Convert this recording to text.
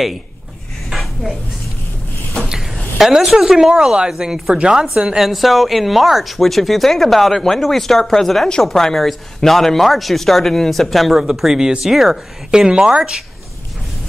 Yikes. And this was demoralizing for Johnson. And so in March, which if you think about it, when do we start presidential primaries? Not in March. You started in September of the previous year. In March,